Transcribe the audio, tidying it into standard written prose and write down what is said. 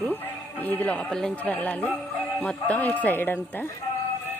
ఇది లోపల నుంచి వెళ్ళాలి మొత్తం ఇటు సైడ్ అంతా.